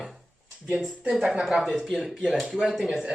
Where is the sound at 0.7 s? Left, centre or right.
Centre.